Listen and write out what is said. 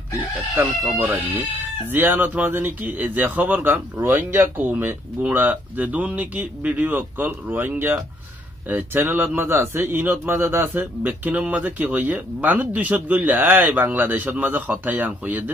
Ekkán hóbor ainní, ziyánot mazé niki ze hóborgán Rohingya koume guñça zedún niki video ókkol Rohingya channelot mazé asé, inot mazé de asé, bekkínot mazé ki hoiyé, manúic 200 goilla, ei Bangladecot mazé hotá yián hoiyé de.